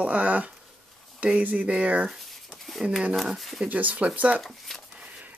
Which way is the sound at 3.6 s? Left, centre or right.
Right.